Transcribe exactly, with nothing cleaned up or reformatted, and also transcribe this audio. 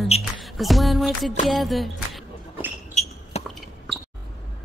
'Cause when we're together.